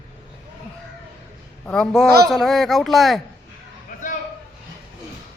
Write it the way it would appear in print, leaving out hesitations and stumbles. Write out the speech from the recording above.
रामभाऊ, चल. ए, का उठलाय?